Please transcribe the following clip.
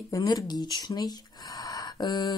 Энергичный.